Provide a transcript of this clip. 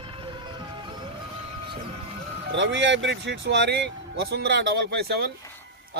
Ravi hybrid seeds వారి వసుంధర 557.